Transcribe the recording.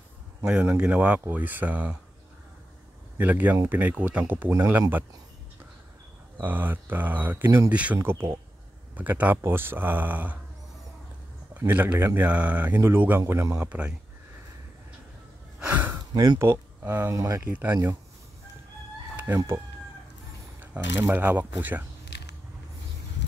Ngayon, ang ginawa ko is nilagyan, pinaikutan ko po ng lambat at kinondisyon ko po. Pagkatapos nilagyan, hinulugan ko ng mga fry. Ngayon po, ang makikita nyo, ayan po, may malawak po siya.